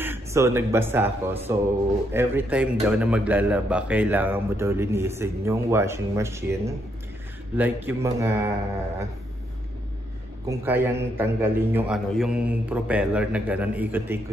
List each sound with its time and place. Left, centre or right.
0.0 s a man's voice: centre
10.4 s a man's voice: centre